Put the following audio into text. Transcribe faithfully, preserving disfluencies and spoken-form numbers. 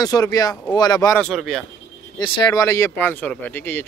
सौ रुपया, वो वाला बारह सौ रुपया, इस साइड वाला ये पाँच सौ रुपया, ठीक है। ये।